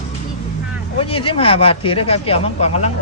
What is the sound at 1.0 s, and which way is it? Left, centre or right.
Speech, centre.